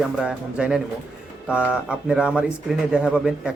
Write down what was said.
আমরা এখন জানা নিব। তা আপনারা আমার স্ক্রিনে দেখা পাবেন।